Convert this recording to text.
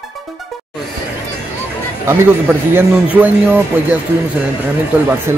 Amigos de Persiguiendo un Sueño, pues ya estuvimos en el entrenamiento del Barcelona.